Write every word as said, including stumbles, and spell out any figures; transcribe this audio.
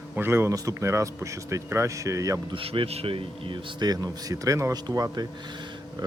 Можливо, наступний раз пощастить краще, я буду швидший і встигну всі три налаштувати.